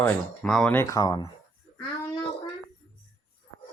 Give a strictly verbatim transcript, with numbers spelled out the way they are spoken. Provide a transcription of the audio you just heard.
માવો નહીં ખાવાનો.